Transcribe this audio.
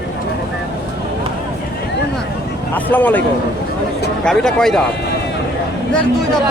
আসসালামু আলাইকুম। গাভীটা কয় দাঁত?